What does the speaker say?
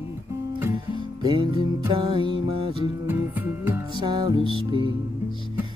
Bending time as it moves through its outer space.